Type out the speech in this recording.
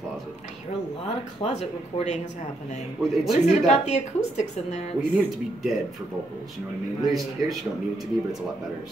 Closet. I hear a lot of closet recordings happening. Well, what is it about the acoustics in there? Well, you need it to be dead for vocals, you know what I mean? At least, I guess you don't need it to be, but it's a lot better.